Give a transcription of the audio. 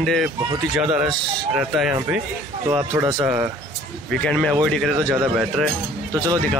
बहुत ही ज़्यादा रश रहता है यहाँ पे, तो आप थोड़ा सा वीकेंड में अवॉइड ही करें तो ज़्यादा बेटर है। तो चलो दिखा।